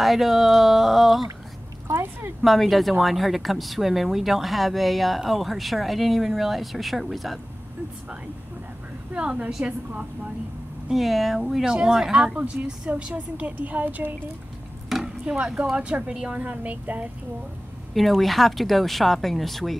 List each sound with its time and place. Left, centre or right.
0.0 s speech: centre
2.4 s speech: centre
9.1 s speech: right
10.9 s speech: centre
12.6 s a woman's voice: right
14.9 s a sound: centre
15.7 s speech: right
17.9 s speech: centre